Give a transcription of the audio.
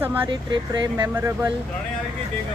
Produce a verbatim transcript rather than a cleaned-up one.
हमारी ट्रिप रही मेमोरेबल।